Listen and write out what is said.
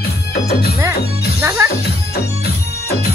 ने नाच।